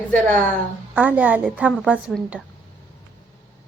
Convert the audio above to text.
जरा. आले आले, थांबा 5 मिनिटं.